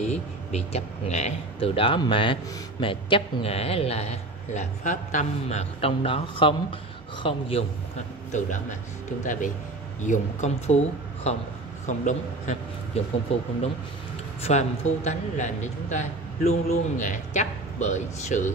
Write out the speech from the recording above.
Bị chấp ngã. Từ đó mà chấp ngã là pháp tâm mà trong đó không dùng. Từ đó mà chúng ta bị dùng công phu không đúng ha, dùng công phu không đúng. Phàm phu tánh làm cho chúng ta luôn luôn ngã chấp bởi sự.